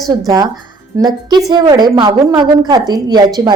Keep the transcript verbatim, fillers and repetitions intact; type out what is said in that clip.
सुद्धा नक्कीच हे वडे मागून मागून खातील याची.